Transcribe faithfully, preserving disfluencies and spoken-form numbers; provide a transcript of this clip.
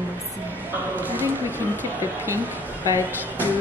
I think we can keep the pink, but do.